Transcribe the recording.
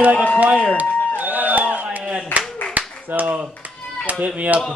Like a choir. I got it all in my head. So hit me up.